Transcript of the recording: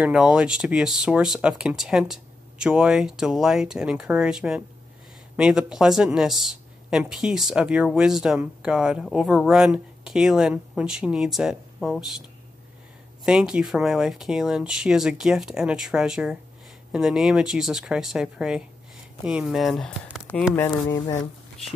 Your knowledge to be a source of content, joy, delight, and encouragement. May the pleasantness and peace of your wisdom, God, overrun Kaylin when she needs it most. Thank you for my wife, Kaylin. She is a gift and a treasure. In the name of Jesus Christ, I pray. Amen. Amen and amen.